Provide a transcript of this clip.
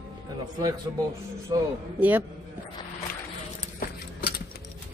And a flexible sole. Yep.